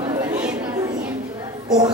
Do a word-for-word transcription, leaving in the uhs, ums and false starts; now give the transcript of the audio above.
Por